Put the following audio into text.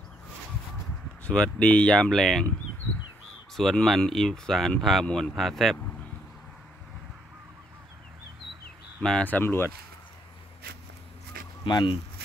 สวัสดียามแลง สวนมันอีสานพาม่วนพาแซ่บ มาสำรวจมัน